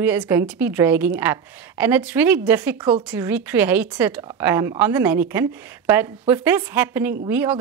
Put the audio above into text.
Is going to be dragging up, and it's really difficult to recreate it on the mannequin, but with this happening, we are